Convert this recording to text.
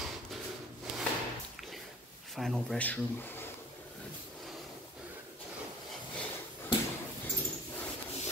Final restroom.